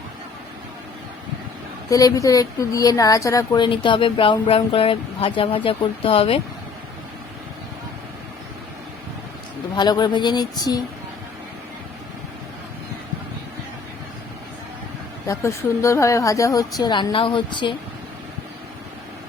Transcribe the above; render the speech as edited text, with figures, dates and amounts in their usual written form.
তেলের ভিতরে একটু দিয়ে নাড়াচাড়া করে নিতে হবে, ব্রাউন ব্রাউন কালারে ভাজা ভাজা করতে হবে। ভালো করে ভেজে নিচ্ছি। দেখো সুন্দরভাবে ভাজা হচ্ছে, রান্নাও হচ্ছে।